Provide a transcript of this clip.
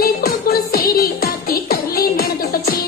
कुण कुण सेरी काकी कर ले ननद।